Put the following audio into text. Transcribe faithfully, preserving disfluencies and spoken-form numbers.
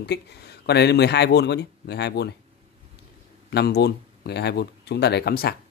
Kích. Con này lên mười hai vôn có nhé, mười hai vôn này, năm vôn, mười hai vôn, chúng ta để cắm sạc.